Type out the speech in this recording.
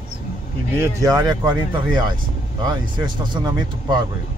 E meia diária R$ 40, tá? Isso é estacionamento pago aí.